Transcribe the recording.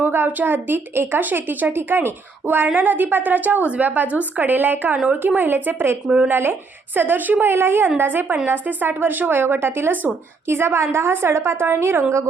गावच्या हद्दीत एका शेतीच्या ठिकाणी वारणा नदीपात्राच्या उजव्या बाजूस कडेला एका अनोळखी महिलेचे प्रेत मिळून आले. सदरची महिला ही अंदाजे 50 ते 60 वर्ष वयोगटातील असून तिचा बांधा हा सडपातळ आणि रंग.